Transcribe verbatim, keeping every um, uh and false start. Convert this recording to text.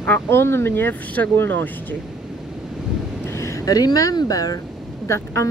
A on mnie w szczególności. Remember that.